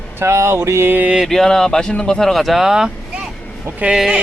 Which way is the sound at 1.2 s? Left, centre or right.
Centre.